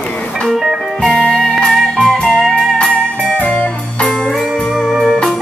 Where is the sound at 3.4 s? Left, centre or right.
Left.